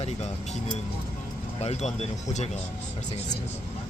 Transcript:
자리가 비는 말도 안 되는 호재가 발생했습니다.